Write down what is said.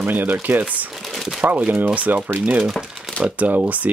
From any of their kits. It's probably going to be mostly all pretty new, but we'll see.